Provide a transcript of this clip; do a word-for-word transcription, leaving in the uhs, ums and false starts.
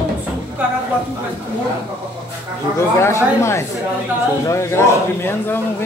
O cagado batuta morto. Jogou graxa demais. Se joga graxa de menos, ela não vem.